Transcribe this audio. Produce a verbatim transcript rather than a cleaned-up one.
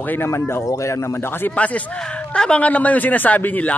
Okay naman daw, okay lang naman daw. Kasi pasis, tama nga naman yung sinasabi nila.